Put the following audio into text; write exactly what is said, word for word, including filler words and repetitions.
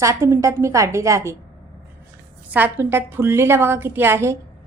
सात मिनिटात मी काढलेला आहे. सात मिनिटात फुललेला बघा किती आहे.